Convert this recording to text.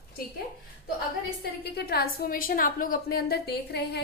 ठीक है, तो अगर इस तरीके के ट्रांसफॉर्मेशन आप लोग अपने अंदर देख रहे हैं।